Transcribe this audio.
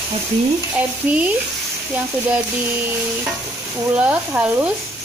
Ebi yang sudah diulek halus.